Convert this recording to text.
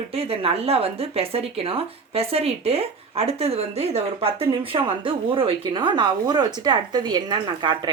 இதை நல்லா வந்து பெசரிக்கணும். பெசரிட்டு அடுத்தது வந்து இதை ஒரு 10 நிமிஷம் வந்து ஊற வைக்கணும். நான் ஊற வச்சுட்டு அடுத்தது என்னன்னு நான் காட்டுறேன்.